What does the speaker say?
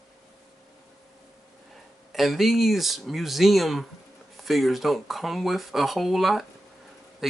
And these museum figures don't come with a whole lot. They